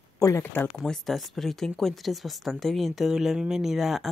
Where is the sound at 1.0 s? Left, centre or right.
Centre.